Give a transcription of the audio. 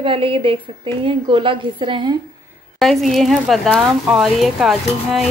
पहले ये देख सकते हैं गोला घिस रहे हैं। गाइस ये है बादाम और ये काजू हैं।